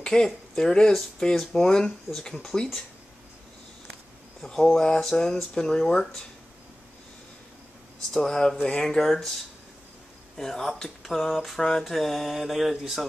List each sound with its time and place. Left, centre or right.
0.0 s speech: centre
2.1 s speech: left
2.5 s speech: centre
4.5 s speech: centre
8.1 s speech: centre
11.8 s mantra: centre